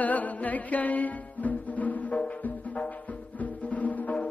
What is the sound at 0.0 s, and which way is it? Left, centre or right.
Music, left.